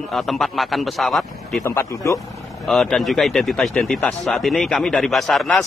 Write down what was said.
Tempat makan pesawat di tempat duduk dan juga identitas-identitas. Saat ini kami dari Basarnas.